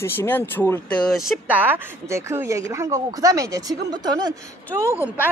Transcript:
주시면 좋을 듯 싶다. 이제 그 얘기를 한 거고, 그 다음에 이제 지금부터는 조금